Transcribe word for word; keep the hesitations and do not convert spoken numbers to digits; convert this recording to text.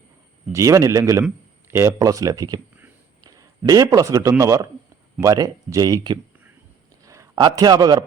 ജീവനില്ലെങ്കിലും A plus ലഭിക്കും. D plus കിട്ടുന്നവർ വരെ ജയിക്കും. അധ്യാപകർ.